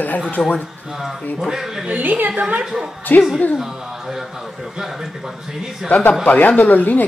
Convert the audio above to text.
El árbitro, bueno. En línea está mal, po. Sí, por eso. Están paveando los líneas.